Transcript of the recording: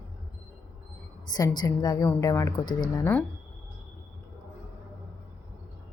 ಸಣ್ಣ ಸಣ್ಣದಾಗಿ ಉಂಡೆ ಮಾಡ್ಕೋತಿದ್ದೀನಿ ನಾನು.